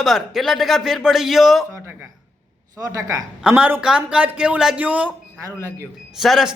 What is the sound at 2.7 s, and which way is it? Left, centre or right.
Speech, right.